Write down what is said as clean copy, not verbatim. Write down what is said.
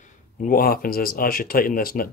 And what happens is, as you tighten this nut